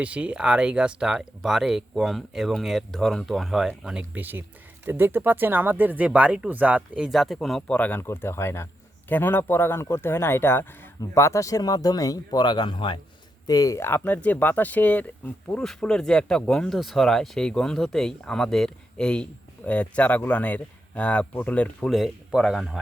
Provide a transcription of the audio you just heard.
বেশি আর এই গাছটা বাড়ে কম এবং এর ধরন তো হয় অনেক বেশি। তো দেখতে পাচ্ছেন আমাদের যে বাড়িটু জাত, এই জাতে কোনো পরাগায়ন করতে হয় না। কেননা পরাগায়ন করতে হয় না, এটা বাতাসের মাধ্যমেই পরাগায়ন হয়। তে আপনার যে বাতাসের পুরুষ ফুলের যে একটা গন্ধ ছড়ায়, সেই গন্ধতেই আমাদের এই চারাগুলানের পটলের ফুলে পরাগায়ন হয়।